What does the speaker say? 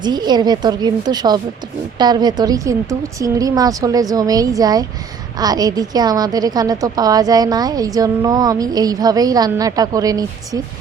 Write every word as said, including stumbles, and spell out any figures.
এর ভেতর কিন্তু সবটার ভেতরই কিন্তু চিংড়ি মাছ হলে জমেই যায়। আর এদিকে আমাদের এখানে তো পাওয়া যায় না, এই জন্য আমি এইভাবেই রান্নাটা করে নিচ্ছি।